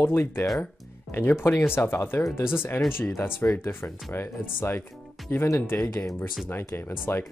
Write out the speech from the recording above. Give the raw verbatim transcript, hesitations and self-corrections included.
Totally there and you're putting yourself out there, there's this energy that's very different, right? It's like even in day game versus night game, it's like.